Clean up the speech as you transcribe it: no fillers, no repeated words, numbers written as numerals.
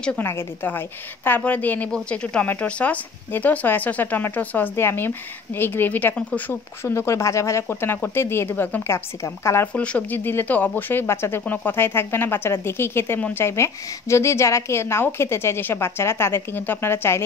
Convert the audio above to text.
কিছুক্ষণ আগে দিতে হয়। তারপরে দিয়ে নেব হচ্ছে একটু টমেটোর সস। এই তো সয়া সস আর টমেটো সস দিয়ে আমি এই গ্রেভিটা এখন খুব সুন্দর করে ভাজা ভাজা করতে না করতে দিয়ে দেবো একদম ক্যাপসিকাম। কালারফুল সবজি দিলে তো অবশ্যই বাচ্চাদের কোনো কথাই থাকবে না, বাচ্চারা দেখেই খেতে মন চাইবে। যদি যারা নাও খেতে চায় যেসব বাচ্চারা, তাদেরকে কিন্তু আপনারা চাইলে।